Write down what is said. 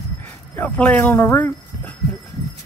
Y'all playing on the root.